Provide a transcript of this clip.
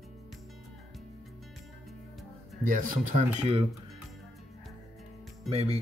Yeah, sometimes you maybe